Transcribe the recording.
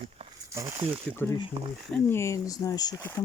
А оці коричневі. А ні, я не знаю, що тут.